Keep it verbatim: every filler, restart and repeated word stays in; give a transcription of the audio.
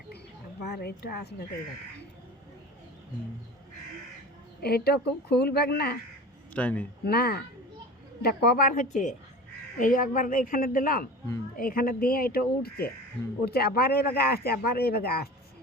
আবার এটা আসবে এইবারে। হুম। এইটা খুব খুলবে না। তাই নি? না, এটা কবার হচ্ছে। এই একবার এখানে দিলাম, হুম। এখানে দিয়ে এটা উঠছে, হুম। উঠছে, আবার এই বাগে আসছে, আবার এই বাগে আসছে।